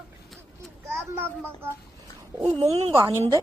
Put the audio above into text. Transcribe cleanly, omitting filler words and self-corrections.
이거만 먹어. 먹는 거 아닌데?